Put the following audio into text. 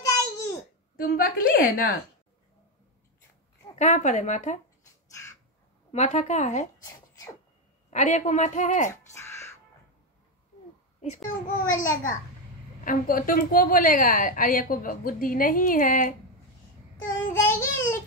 तुम बकली है ना? कहाँ पर है माथा? माथा कहाँ है? आर्या को माथा है? इसको तुमको बोलेगा, हमको तुमको बोलेगा। आर्या को बुद्धि नहीं है। तुम जाएगी।